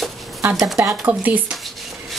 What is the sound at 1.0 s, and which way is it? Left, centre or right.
Speech, centre.